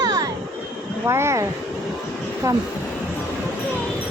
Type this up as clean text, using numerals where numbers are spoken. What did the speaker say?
Where? Come.